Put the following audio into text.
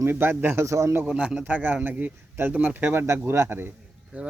তুমি বাদ দেওয়া অন্য কোনো হানে থাকা নাকি, তাহলে তোমার ফেভারটা ঘুরা হারে।